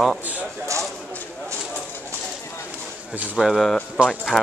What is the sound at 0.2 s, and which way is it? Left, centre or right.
Speech, right.